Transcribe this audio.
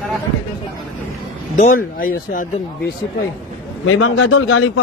Dol, ayos si Adol, busy pa eh. May mangga Dol, galing pa.